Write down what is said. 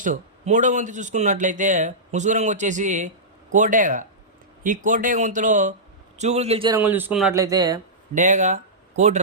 మూడో వంతు చూసుకున్నట్లయితే ముసుగు రంగు వచ్చేసి కోడేగ. ఈ కోడేగ వంతులో చూపులు గెలిచే రంగులు చూసుకున్నట్లయితే డేగ, కోటి.